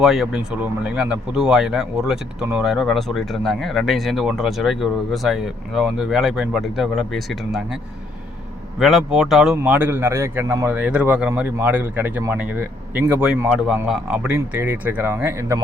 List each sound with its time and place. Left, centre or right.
0.0 s speech: centre
8.8 s speech: centre